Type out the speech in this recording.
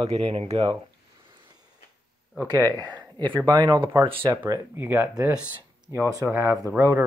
Plug it in and go. Okay, if you're buying all the parts separate, you got this. You also have the rotor.